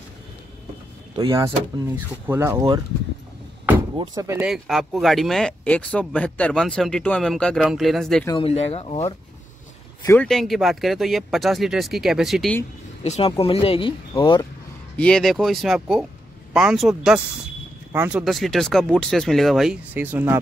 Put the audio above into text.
तो यहाँ से अपन ने इसको खोला और बूट से पहले आपको गाड़ी में 172 172 mm का ग्राउंड क्लियरेंस देखने को मिल जाएगा। और फ्यूल टैंक की बात करें तो ये 50 लीटर की कैपेसिटी इसमें आपको मिल जाएगी। और ये देखो इसमें आपको 510 लीटर्स का बूट स्पेस मिलेगा भाई, सही सुनना।